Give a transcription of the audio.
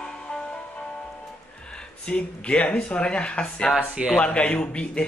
Si Gea ini suaranya khas ya. Khas, ya. Keluarga Yubi deh.